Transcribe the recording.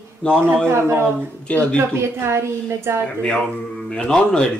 No, no, erano, c'era i di tutto. Proprietari, i leggiadri. Mio nonno era.